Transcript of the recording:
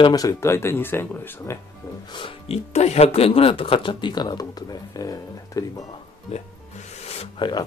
べましたけど、大体2000円ぐらいでしたね。1体100円ぐらいだったら買っちゃっていいかなと思ってね。テリマね。はい、あ、